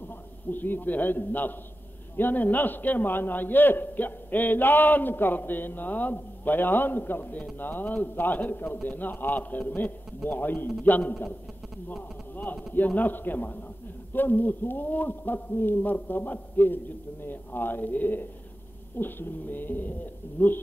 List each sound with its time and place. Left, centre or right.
0.5 s a man's voice: left